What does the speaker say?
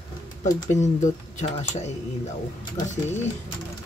Pag pinindot, tsaka siya iilaw. Kasi,